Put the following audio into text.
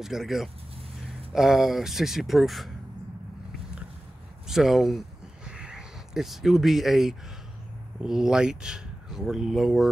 It's got to go. 60 proof. So it would be a light or lower.